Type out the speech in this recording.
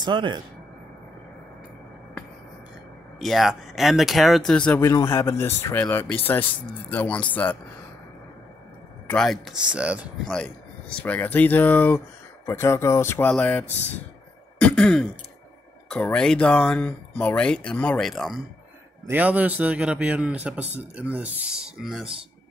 Excited. Yeah, and the characters that we don't have in this trailer, besides the ones that Dry said, like Sprigatito, Fuecoco, Squalets, Koraidon, Moray, and Moradon. The others that are gonna be in this episode, in this.